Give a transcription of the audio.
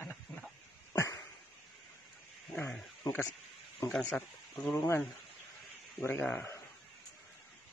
Nah, engkan sa tulungan. Mereka.